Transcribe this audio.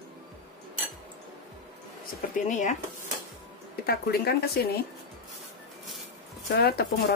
Seperti ini ya. Kita gulingkan ke sini, ke tepung roti.